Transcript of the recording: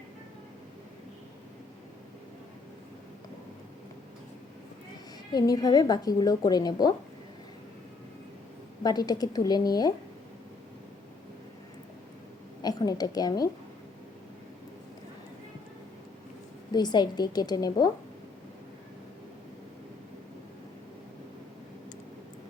এমনিভাবে বাকিগুলোও করে নেব। বাটিটাকে তুলে নিয়ে এখন এটাকে আমি দুই সাইড দিয়ে কেটে নেব।